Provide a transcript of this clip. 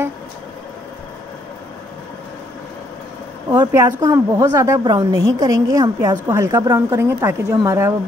और प्याज को हम बहुत ज़्यादा ब्राउन नहीं करेंगे, हम प्याज को हल्का ब्राउन करेंगे ताकि जो हमारा